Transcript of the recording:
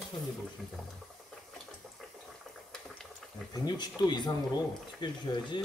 천천히 놓으시면 됩니다. 160도 이상으로 튀겨주셔야지.